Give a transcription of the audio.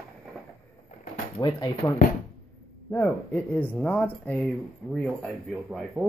With a front gun. No, it is not a real Enfield rifle.